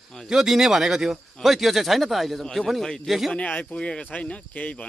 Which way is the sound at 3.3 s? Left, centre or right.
Centre.